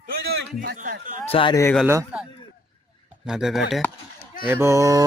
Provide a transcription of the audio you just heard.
4 হয়ে গেল নাদের ব্যাটে এবং।